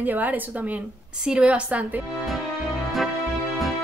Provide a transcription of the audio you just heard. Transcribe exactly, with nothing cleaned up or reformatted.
Llevar, eso también sirve bastante.